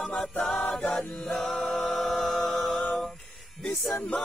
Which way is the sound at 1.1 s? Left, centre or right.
Centre.